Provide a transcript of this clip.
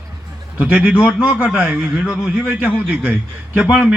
તો તેથી દોટ ન કઢાય, એ ભીંડો તું જીવે ત્યાં સુધી ગઈ કે પણ.